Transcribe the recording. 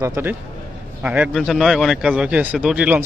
তাড়াতাড়ি। আর অ্যাডভেঞ্চার নয়, অনেক কাজ বাকি আছে। দুটি লঞ্চ।